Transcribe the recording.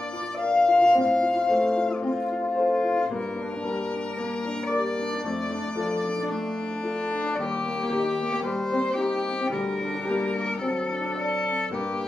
(no speech)